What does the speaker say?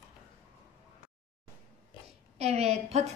Evet, patates.